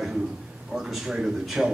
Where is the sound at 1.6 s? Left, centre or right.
Centre.